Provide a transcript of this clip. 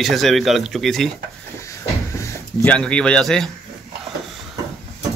पीछे से भी गल चुकी थी जंग की वजह से।